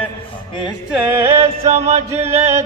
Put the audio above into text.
इससे समझ ले।